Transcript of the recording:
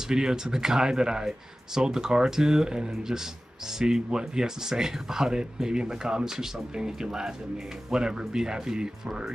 Video to the guy that I sold the car to and just see what he has to say about it, maybe in the comments or something. He can laugh at me, whatever. Be happy for